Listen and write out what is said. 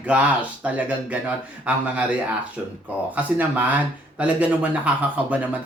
Gosh, talagang ganon ang mga reaction ko. Kasi naman, talaga naman nakakakaba naman.